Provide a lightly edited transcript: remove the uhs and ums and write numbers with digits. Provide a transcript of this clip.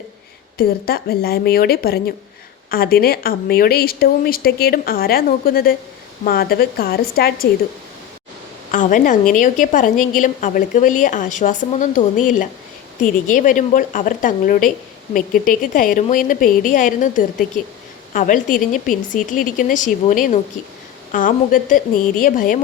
തീർത്ത വല്ലായ്മയോടെ പറഞ്ഞു. അതിന് അമ്മയുടെ ഇഷ്ടവും ഇഷ്ടക്കേടും ആരാ നോക്കുന്നത്? മാധവ് കാറ് സ്റ്റാർട്ട് ചെയ്തു. അവൻ അങ്ങനെയൊക്കെ പറഞ്ഞെങ്കിലും അവൾക്ക് വലിയ ആശ്വാസമൊന്നും തോന്നിയില്ല. തിരികെ വരുമ്പോൾ അവർ തങ്ങളുടെ മെക്കിട്ടേക്ക് കയറുമോ എന്ന് പേടിയായിരുന്നു തീർത്ഥയ്ക്ക്. അവൾ തിരിഞ്ഞ് പിൻസീറ്റിലിരിക്കുന്ന ശിവുവിനെ നോക്കി. ആ മുഖത്ത് നേരിയ ഭയം.